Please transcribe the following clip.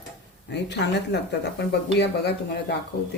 आणि छानच लागतात. आपण बघूया, बघा तुम्हाला दाखवते.